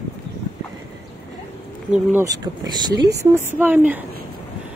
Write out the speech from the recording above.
Немножко прошлись мы с вами.